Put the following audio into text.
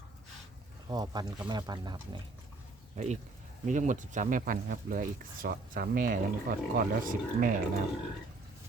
พ่อพันธุ์กับแม่พันธุ์นะครับนี่ เหลืออีกมีทั้งหมด 13 แม่พันธุ์ครับเหลืออีก3แม่ยังไม่คลอดคลอดแล้ว 10 แม่นะครับ